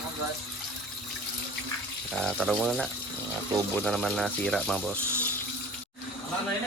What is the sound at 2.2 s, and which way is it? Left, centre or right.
Speech, centre.